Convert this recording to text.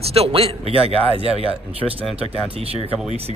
Still win. We got guys, yeah. We got Tristan took down T-shirt a couple weeks ago.